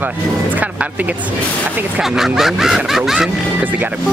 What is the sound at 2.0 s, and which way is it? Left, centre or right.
Speech, centre.